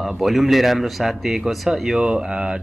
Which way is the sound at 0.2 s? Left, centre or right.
Centre.